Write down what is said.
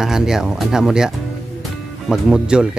Diha oh, anha mo diha magmodule.